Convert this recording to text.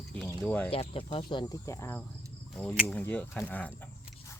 กิ่งด้วย จับเฉพาะส่วนที่จะเอา โอ้ยุงเยอะขนาด